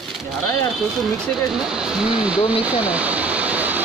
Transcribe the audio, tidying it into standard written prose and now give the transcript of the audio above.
हरा यार, कोई कोई मिक्स है क्या इसमें? दो मिक्स है ना।